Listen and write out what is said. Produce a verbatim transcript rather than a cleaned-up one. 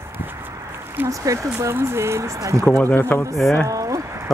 Nós perturbamos eles, tá? Incomodando, é.